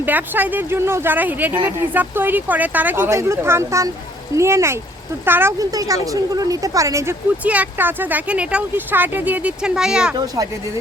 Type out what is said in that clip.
ব্যবসায়ীদের জন্য যারা রেডিমেড হিজাব তৈরি করে তারা কিন্তু এগুলো থান থান নিয়ে নেয়, তো তারাও কিন্তু এই কালেকশনগুলো নিতে পারেন। এই যে কুচি একটা আছে দেখেন, এটাও কি শার্টে দিয়ে দিচ্ছেন ভাইয়া? এটাও 60-এ দিয়ে।